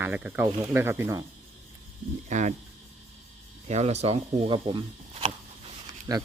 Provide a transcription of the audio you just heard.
แล้วก็96เลยครับพี่น้อง แถวละสองคู่ครับผมครับ แล้ว